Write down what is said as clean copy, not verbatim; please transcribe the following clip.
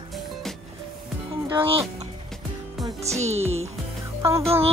흰둥이. 옳지. 황둥이.